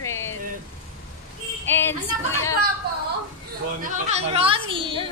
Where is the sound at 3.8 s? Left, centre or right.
Right.